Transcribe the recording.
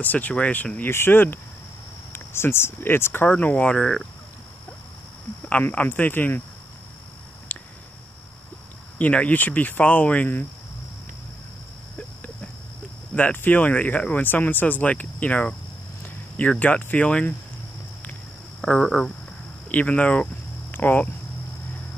Situation. You should, since it's cardinal water, I'm thinking, you know, you should be following that feeling that you have. When someone says, like, you know, your gut feeling, or even though, well,